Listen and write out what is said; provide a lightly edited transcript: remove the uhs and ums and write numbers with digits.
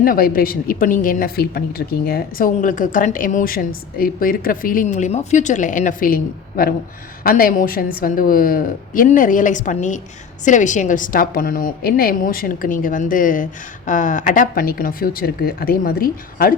என்ன வைப்ரேஷன், இப்போ நீங்கள் என்ன ஃபீல் பண்ணிகிட்டு இருக்கீங்க? ஸோ உங்களுக்கு கரண்ட் எமோஷன்ஸ், இப்போ இருக்கிற ஃபீலிங் மூலிமா ஃப்யூச்சரில் என்ன ஃபீலிங் வரும், அந்த எமோஷன்ஸ் வந்து என்ன ரியலைஸ் பண்ணி சில விஷயங்கள் ஸ்டாப் பண்ணணும், என்ன எமோஷனுக்கு நீங்கள் வந்து அடாப்ட் பண்ணிக்கணும் ஃப்யூச்சருக்கு. அதே மாதிரி அடுத்த.